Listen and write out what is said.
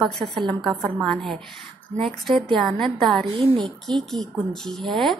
पाक सल्लल्लाहु अलैहि वसल्लम का फरमान है। नेक्स्ट है, दयानतदारी नेकी की कुंजी है।